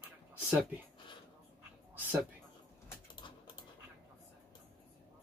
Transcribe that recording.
Sepi. Sepi.